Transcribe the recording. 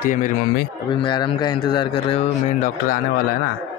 है मेरी मम्मी। अभी मैडम का इंतज़ार कर रहे हो, मेन डॉक्टर आने वाला है ना।